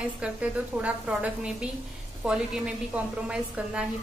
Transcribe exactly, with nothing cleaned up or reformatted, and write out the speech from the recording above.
करते हैं तो थोड़ा प्रोडक्ट में भी, क्वालिटी में भी कॉम्प्रोमाइज़ करना ही।